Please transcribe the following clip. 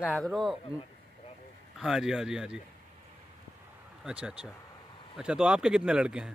कहा करो। हाँ जी, हाँ जी, हाँ जी। अच्छा अच्छा अच्छा, तो आपके कितने लड़के हैं?